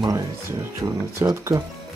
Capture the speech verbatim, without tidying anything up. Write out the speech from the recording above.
Мається чорна цятка.